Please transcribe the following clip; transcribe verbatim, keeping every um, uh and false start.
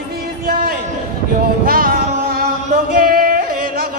Yo.